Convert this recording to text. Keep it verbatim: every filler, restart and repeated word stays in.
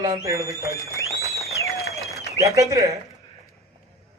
ಅಂತ ಹೇಳೋದಕ್ಕೆ ಬಯಸ್ತೀನಿ. ಯಾಕಂದ್ರೆ.